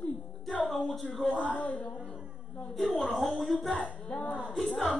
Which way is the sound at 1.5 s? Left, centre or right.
Left.